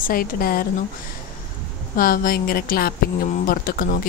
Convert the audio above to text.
Excited ആയിരുന്നു. ഭയങ്കര ക്ലാപ്പിങ്ങും പുറത്തൊക്കെ നോക്കി.